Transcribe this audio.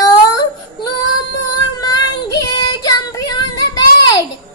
No more monkey jumping on the bed.